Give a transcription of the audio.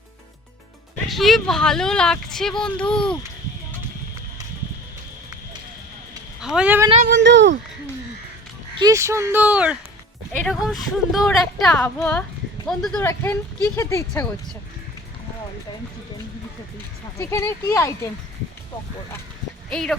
কি ভালো লাগছে বন্ধু, ভাবা যাবে না বন্ধু, কি সুন্দর, এরকম সুন্দর একটা আবহাওয়া। বন্ধু, তোর এখন কি খেতে ইচ্ছা করছে? আমার all time chicken খেতে ইচ্ছা। চিকেনের কি আইটেম? পকোড়া। এইরকম।